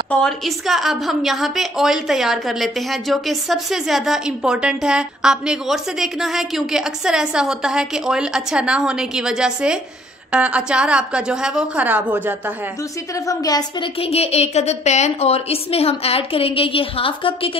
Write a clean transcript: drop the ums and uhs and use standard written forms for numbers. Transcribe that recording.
और इसका अब हम यहाँ पे ऑयल तैयार कर लेते हैं, जो कि सबसे ज़्यादा इम्पोर्टेंट है। आपने गौर से देखना है क्योंकि अक्सर ऐसा होता है कि ऑयल अच्छा ना होने की वजह से अचार आपका जो है वो ख़राब हो जाता है। दूसरी तरफ हम गैस पे रखेंगे एक अदद पैन और इसमें हम ऐड करेंगे ये हाफ कप के।